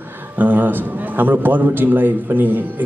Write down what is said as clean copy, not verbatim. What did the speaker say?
हाम्रो पर्व टिमलाई पनि।